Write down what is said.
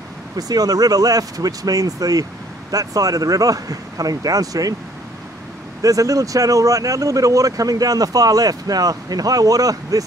We see on the river left, which means that side of the river coming downstream, there's a little channel right now, a little bit of water coming down the far left. Now, in high water, this